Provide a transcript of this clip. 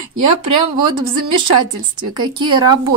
Я прям вот в замешательстве, какие работы.